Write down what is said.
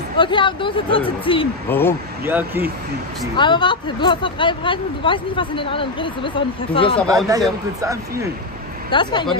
Okay, aber du musst jetzt trotzdem ziehen. Warum? Ja, okay, ich zieh. Aber warte, du hast noch drei Preise und du weißt nicht, was in den anderen drin ist. Du wirst auch nicht erfahren. Du wirst aber auch nicht kurz anfühlen. Das kann ich.